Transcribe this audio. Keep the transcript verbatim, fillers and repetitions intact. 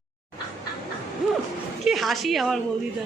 কি হাসি আমার বৌদিটা।